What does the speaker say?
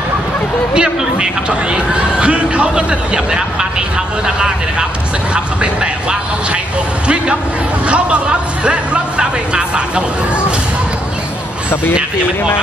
เงียบดูดีครับช็อตนี้คือเขาก็จะเหลี่ยมนะครับมาตี tower ด้านล่างเลยนะครับซึ่งทำสำเร็จแต่ว่าต้องใช้ตัวของทวินครับเข้ามารับและรับ damage มหาศาลครับผม แต่ BMG นี่แม่ง